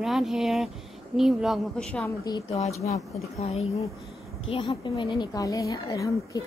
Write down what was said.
Imran here, new vlog में खुश आमदीद। तो आज मैं आपको दिखा रही हूँ कि यहाँ पे मैंने निकाले हैं अरहम के।